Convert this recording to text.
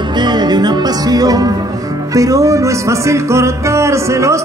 De una pasión, pero no es fácil cortarse los